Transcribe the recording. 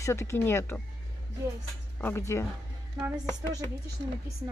Все-таки нету. Есть. А где? Но она здесь тоже, видишь, не написана.